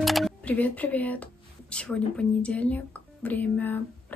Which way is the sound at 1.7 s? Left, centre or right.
Centre.